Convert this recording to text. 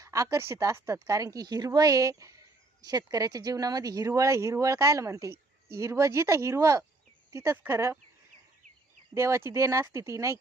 आकर्षित असतात. कारण की हिरवं आहे शेतकऱ्याच्या जीवनामध्ये. हिरवळ हिरवळ कायला म्हणते, हिरवं जिथं हिरवं तिथंच खरं देवाची देण असते ती नाही.